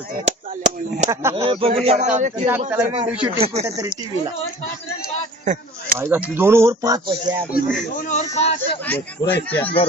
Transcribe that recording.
Shooting कुठेतरी टीव्हीला. काय घातली? 2 ओव्हर 5.